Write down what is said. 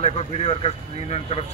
को बीड़ी workers union तरफ।